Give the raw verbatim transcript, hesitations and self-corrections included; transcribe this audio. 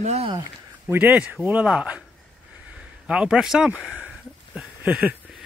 Nah. We did, all of that. Out of breath, Sam?